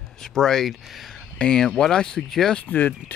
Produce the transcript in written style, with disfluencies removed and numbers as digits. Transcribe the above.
sprayed. And what I suggested